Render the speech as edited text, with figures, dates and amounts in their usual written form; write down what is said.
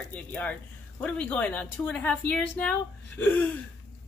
Yarn. What are we going on? 2.5 years now?